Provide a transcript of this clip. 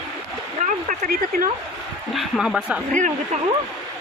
Nakabta ka dito, Tino? Mabasa ko. Hindi lang kita ko.